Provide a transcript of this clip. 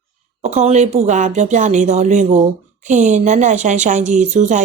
ပခုံးလေးပုကပြောပြနေသောလွင်ကိုခင်နက်နက်ရှိုင်းရှိုင်းကြီးစူးစိုက်။